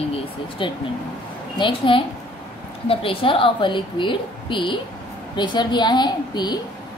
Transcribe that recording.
इसे स्टेटमेंट में। नेक्स्ट है the pressure of a liquid P, pressure दिया है P।